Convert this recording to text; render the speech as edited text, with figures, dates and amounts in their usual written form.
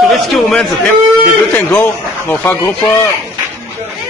Исторически момент за теб, дебютен гол в А група.